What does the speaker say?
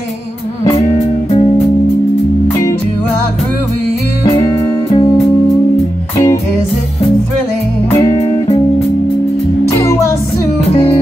Do I groove you? Is it thrilling? Do I soothe you?